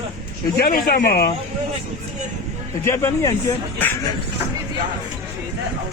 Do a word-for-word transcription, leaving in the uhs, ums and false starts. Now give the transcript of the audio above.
E gel o zaman. E gel beni yen gel.